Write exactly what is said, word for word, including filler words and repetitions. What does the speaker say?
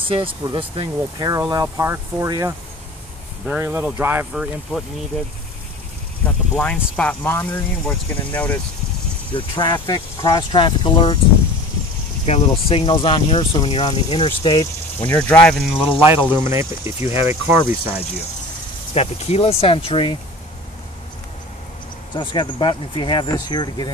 Assist, where this thing will parallel park for you. Very little driver input needed. Got the blind spot monitoring, where it's gonna notice your traffic, cross traffic alerts. It's got little signals on here, so when you're on the interstate, when you're driving, the little light illuminate if you have a car beside you. It's got the keyless entry. It's also got the button if you have this here to get in.